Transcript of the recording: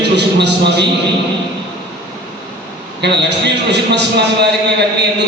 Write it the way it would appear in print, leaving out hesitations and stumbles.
నృసింహస్వామి. ఇక్కడ లక్ష్మీ నృసింహస్వామి వారికి ఇవన్నీ ఎందుకు?